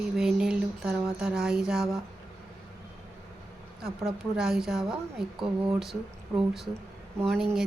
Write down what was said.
వేడి నీళ్ళు, తర్వాత రాగి జావా, అప్పుడప్పుడు రాగి జావా, ఎక్కువ oats, fruits. Morning.